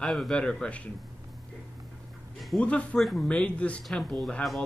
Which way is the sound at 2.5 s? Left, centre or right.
Centre.